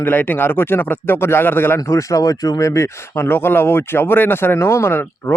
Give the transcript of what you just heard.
Lighting. Araku వచ్చిన ప్రతి ఒక్కరు జాగ్రత్తగా వెళ్ళండి. టూరిస్టులు అవ్వచ్చు, మేబీ మన లోకల్ అవ్వచ్చు, ఎవరైనా సరేను మన.